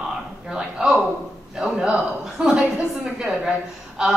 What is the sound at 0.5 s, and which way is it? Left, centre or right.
A woman's voice, centre.